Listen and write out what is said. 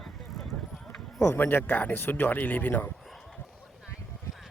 โอ้บรรยากาศนี่สุดยอดอีหลีพี่น้อง